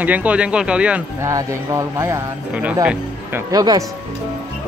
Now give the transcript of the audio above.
Jengkol, jengkol kalian. Nah, jengkol lumayan. Udah, oke. Yo guys.